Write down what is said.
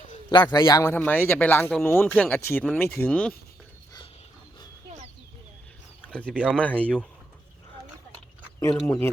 ลากสายยางมาทำไม จะไปล้างตรงนู้น เครื่องอัดฉีดมันไม่ถึง ก็สิไปเอามาให้อยู่ อยู่น้ำหมุนนี่